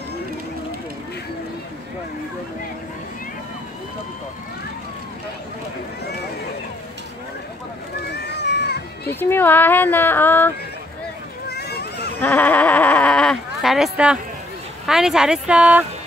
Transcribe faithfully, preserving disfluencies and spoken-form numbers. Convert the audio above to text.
조심히 와, 해나. 어. 아, 잘했어. 하연이 잘했어.